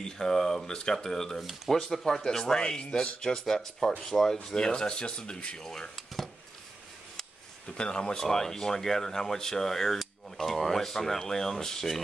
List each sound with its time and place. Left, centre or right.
0.0 s speech: centre
4.6 s speech: left
5.6 s speech: centre
7.6 s speech: left